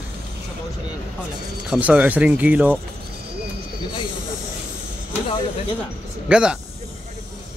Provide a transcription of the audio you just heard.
25 كيلو. جدع.